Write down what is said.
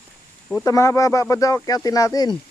Puta, mahaba pa daw, akyatin natin.